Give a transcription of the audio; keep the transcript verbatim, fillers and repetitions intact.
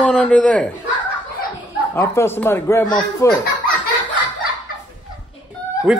Under there? I felt somebody grab my foot. We